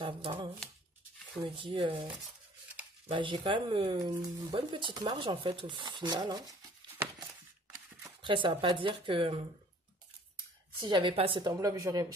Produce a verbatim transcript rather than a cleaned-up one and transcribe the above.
Ça va, hein. Je me dis, euh, bah, j'ai quand même une bonne petite marge en fait au final. Hein. Après, ça va pas dire que si j'avais pas cette enveloppe, j'aurais,